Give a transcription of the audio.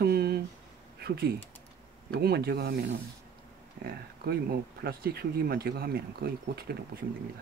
수지 요거만 제거하면은, 거의 뭐 플라스틱 수지만 제거하면 거의 고철이라고 보시면 됩니다.